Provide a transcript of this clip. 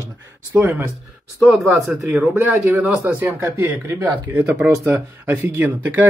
Стоимость 123 рубля 97 копеек. Ребятки, это просто офигенно. Такая